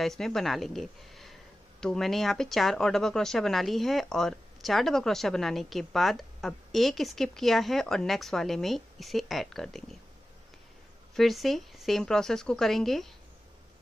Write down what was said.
इसमें बना लेंगे। तो मैंने यहाँ पे 4 और डबल क्रोशिया बना ली है और 4 डबल क्रोशिया बनाने के बाद अब एक स्किप किया है और नेक्स्ट वाले में इसे ऐड कर देंगे। फिर से सेम प्रोसेस को करेंगे।